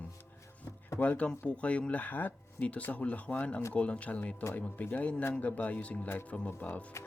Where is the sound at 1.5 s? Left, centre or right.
Left.